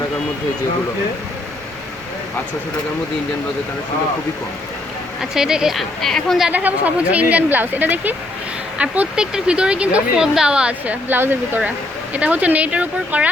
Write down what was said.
টাকার মধ্যে যেগুলো 500-600 টাকার মধ্যে ইন্ডিয়ান ব্লাউজের কালেকশনটা খুবই কম। আচ্ছা, এটা এখন যা দেখাবো সব হচ্ছে ইন্ডিয়ান ব্লাউজ। এটা দেখি, আর প্রত্যেকটার ভিতরে কিন্তু ফোম দেওয়া আছে ব্লাউজের ভিতরে। এটা হচ্ছে নেটের উপর করা।